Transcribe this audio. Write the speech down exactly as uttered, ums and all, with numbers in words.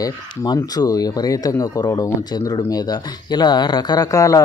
మంచు విపరీతంగా కురవడం చంద్రుడి మీద, ఇలా రకరకాల.